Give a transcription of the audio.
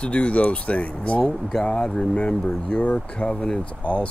To do those things. Won't God remember your covenants also?